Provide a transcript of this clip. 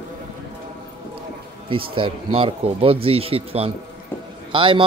Mr. Marco Bozzi is itt van. Hi.